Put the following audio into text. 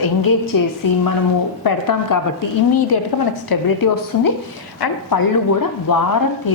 Engage చేసి మనము పెడతాం కాబట్టి ఇమీడియట్గా మనకు స్టెబిలిటీ వస్తుంది. అండ్ పళ్ళు కూడా వారం.